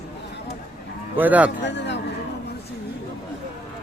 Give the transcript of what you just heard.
কয় দাঁত?